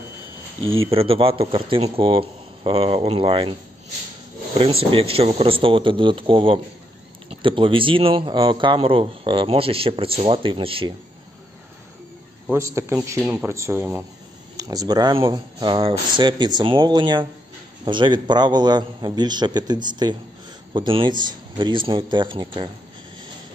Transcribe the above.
і передавати картинку онлайн. В принципі, якщо використовувати додатково тепловізійну камеру, може ще працювати і вночі. Ось таким чином працюємо. Збираємо все під замовлення. Вже відправили більше 50 одиниць різної техніки.